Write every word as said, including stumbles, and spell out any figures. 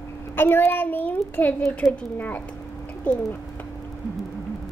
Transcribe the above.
I know that name because it's Tootie Nut. Tootie Nut.